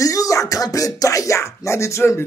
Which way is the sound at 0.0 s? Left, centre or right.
Left.